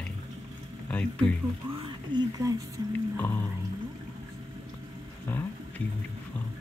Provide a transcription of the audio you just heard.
Hi, pretty. You got some Oh. Hi, beautiful.